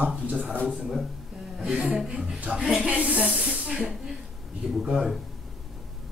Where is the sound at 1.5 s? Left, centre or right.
Centre.